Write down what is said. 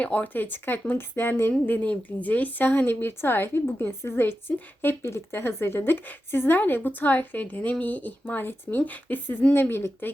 Ortaya çıkartmak isteyenlerin deneyebileceği şahane bir tarifi bugün sizler için hep birlikte hazırladık. Sizler de bu tarifleri denemeyi ihmal etmeyin ve sizinle birlikte.